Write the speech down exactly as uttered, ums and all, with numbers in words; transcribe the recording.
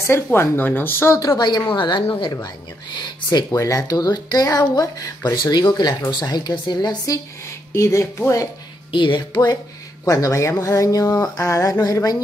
Hacer cuando nosotros vayamos a darnos el baño. Se cuela todo este agua, por eso digo que las rosas hay que hacerlas así, y después, y después, cuando vayamos a, daño, a darnos el baño,